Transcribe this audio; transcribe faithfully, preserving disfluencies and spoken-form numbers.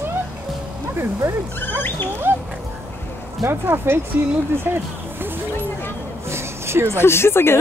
Look, there's birds. No, it's not fake. See, he moved his head. She was like, She's like,